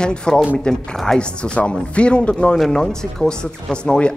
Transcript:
Hängt vor allem mit dem Preis zusammen. 499 kostet das neue